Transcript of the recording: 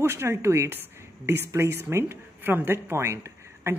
Proportional to its displacement from that point. అంటే.